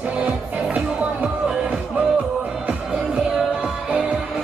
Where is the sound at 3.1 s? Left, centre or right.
Centre.